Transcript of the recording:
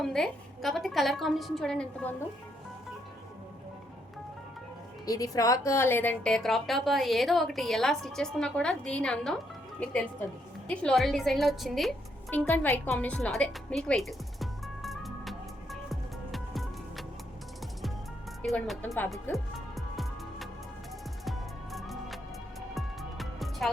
ఉంది. కాకపోతే colour combination చూడండి ఎంత బాగుందో. ఇది ఫ్రాక్ లేదంటే క్రాప్ టాప్ ఏదో ఒకటి ఎలా స్టిచ్ చేసుకున్నా కూడా దీని అందం మీకు తెలుస్తుంది. ఇది ఫ్లోరల్ డిజైన్లో వచ్చింది, pink and white కాంబినేషన్లో, అదే మిల్క్ వైట్. ఇదిగోండి మొత్తం ఫ్యాబ్రిక్. చాలా.